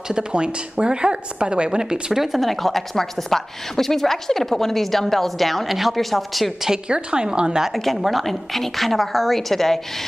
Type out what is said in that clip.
To the point where it hurts. By the way, when it beeps, we're doing something I call X marks the spot, which means we're actually going to put one of these dumbbells down and help yourself to take your time on that. Again, we're not in any kind of a hurry today.